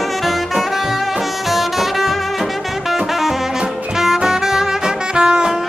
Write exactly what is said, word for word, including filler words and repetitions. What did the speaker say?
(no speech)